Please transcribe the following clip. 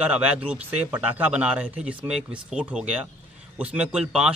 अवैध रूप से पटाखा बना रहे थे, जिसमें एक विस्फोट हो गया। उसमें कुल 5